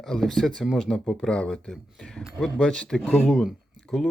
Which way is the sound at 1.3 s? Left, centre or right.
Left.